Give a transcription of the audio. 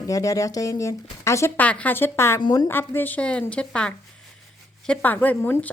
เดี๋ยวเดี๋ยวเดี๋ยวใจเย็นๆอ่ะเช็ดปากค่ะเช็ดปาก Mund abwischen เช็ดปาก เช็ดปากด้วย Mund.